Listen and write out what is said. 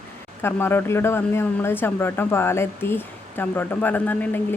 കർമ്മ റോട്ടിലൂടെ വന്ന് നമ്മൾ ചമ്രവട്ടം പാലമെത്തി. ചമ്രവട്ടം പാലം എന്ന് പറഞ്ഞിട്ടുണ്ടെങ്കിൽ.